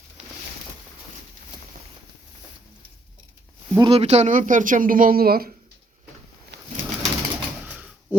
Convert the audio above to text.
Burada bir tane ön perçem dumanlı var.